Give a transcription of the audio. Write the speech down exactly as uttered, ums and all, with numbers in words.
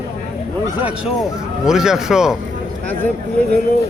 মরিচ একশো। মরিচ একশো। আছে, পেঁয়াজ হলো।